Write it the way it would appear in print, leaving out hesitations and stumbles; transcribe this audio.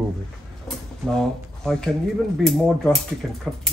It. Now, I can even be more drastic and cut